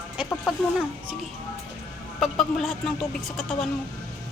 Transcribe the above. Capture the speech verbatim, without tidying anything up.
Ay, pagpag mo na. Sige. Pagpag mo lahat ng tubig sa katawan mo.